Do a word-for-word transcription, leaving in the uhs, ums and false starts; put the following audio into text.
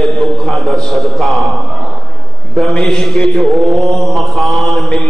दुखां दा सदका दमिश्क च ओ मकान मिल।